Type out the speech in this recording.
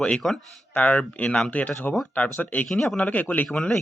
এইখন তাৰ নামটো ইয়াতে হ'ব। তাৰপিছত এইখিনি আপোনালোকে একো লিখিব নালাগে।